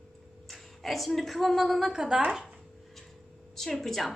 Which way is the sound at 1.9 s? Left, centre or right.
Centre.